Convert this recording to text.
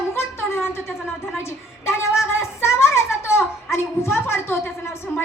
मुकुट तोडून आणतो, त्याचं नाव धनाजी. ढाण्या वाघाला सामोरे जातो आणि उभा पाडतो, त्याचं नाव संभाजी.